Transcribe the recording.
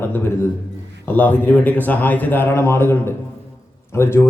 നടന്നു വരുന്നത്. അള്ളാഹു ഇതിനു വേണ്ടിയൊക്കെ സഹായിച്ച ധാരാളം ആളുകളുണ്ട്. അവർ ജോലി.